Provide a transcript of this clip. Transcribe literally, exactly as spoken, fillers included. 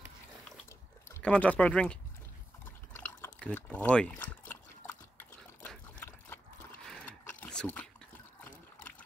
Come on, Jasper, drink. Good boy. So cute.